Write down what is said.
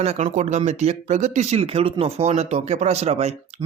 કણકોટ ગામેથી એક પ્રગતિશીલ ખેડૂતનો ફોન હતો કે પરાશરાભાઈ.